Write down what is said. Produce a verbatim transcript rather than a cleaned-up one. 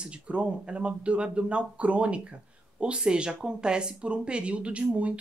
De Crohn, ela é uma dor abdominal crônica, ou seja, acontece por um período de muito